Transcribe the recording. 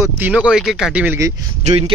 तीनों को एक एक काठी मिल गई जो इनके।